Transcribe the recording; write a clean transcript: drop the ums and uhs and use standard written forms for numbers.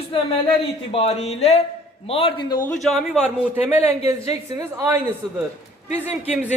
Süslemeler itibariyle Mardin'de Ulu Cami var, muhtemelen gezeceksiniz, aynısıdır. Bizimkimizin.